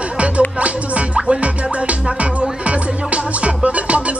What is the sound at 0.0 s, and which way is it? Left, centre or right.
Music, right.